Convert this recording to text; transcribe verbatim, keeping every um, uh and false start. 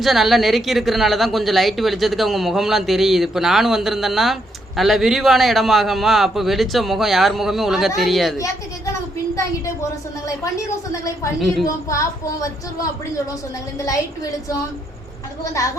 கொஞ்சம் நல்லா நெருக்கி இருக்கிறனால தான் கொஞ்சம் லைட் வெளிச்சத்துக்கு அவங்க முகம்லாம் தெரியுது. இப்போ நானும் வந்திருந்தேன்னா நல்ல விரிவான இடமாகமா, அப்போ வெளிச்ச முகம் யார் முகமே ஒழுங்கா தெரியாது. கேட்க கேட்க நாங்க பின்தாங்கிட்டே போறோம் சொந்தங்களே. பண்ணிடுவோம் சொந்தங்களே, பண்ணிடுவோம், பார்ப்போம், வச்சிருவோம் அப்படின்னு சொல்லுவோம் சொந்தங்களே. இந்த லைட் வெளிச்சம், அது போக அந்த.